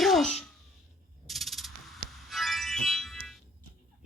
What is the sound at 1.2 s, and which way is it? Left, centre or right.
Music, centre.